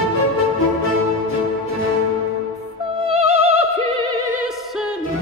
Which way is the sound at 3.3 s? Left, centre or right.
Centre.